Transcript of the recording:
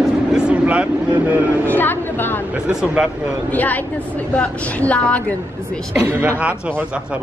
Ist und bleibt eine schlagende Bahn. Es ist und bleibt eine. Die Ereignisse überschlagen sich. Eine harte Holzachterbahn.